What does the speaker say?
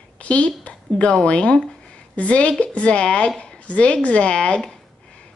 Keep going, zigzag, zigzag.